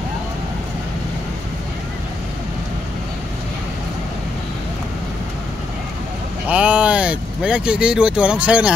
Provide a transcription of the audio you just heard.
Rồi, mấy anh chị đi đua chùa Long Sơn hả?